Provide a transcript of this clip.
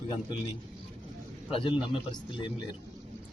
గంతుల్ని ప్రజలు నమ్మే పరిస్థితులు ఏం లేరు.